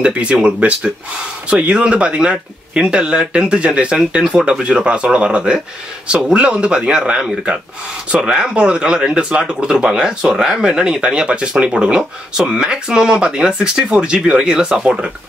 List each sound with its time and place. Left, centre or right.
0.0 s speech: right